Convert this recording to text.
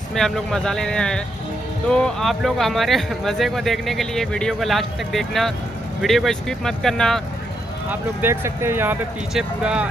इसमें हम लोग मज़ा लेने आए हैं। तो आप लोग हमारे मज़े को देखने के लिए वीडियो को लास्ट तक देखना, वीडियो को स्किप मत करना। आप लोग देख सकते हैं यहाँ पे पीछे पूरा।